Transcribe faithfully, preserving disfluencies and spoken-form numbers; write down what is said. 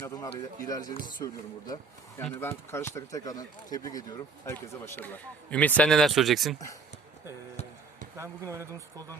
Adımlarla ilerleyeceğimizi söylüyorum burada. Yani ben karşı takımı tekrardan tebrik ediyorum. Herkese başarılar. Ümit, sen neler söyleyeceksin? Ee, ben bugün oynadığımız futboldan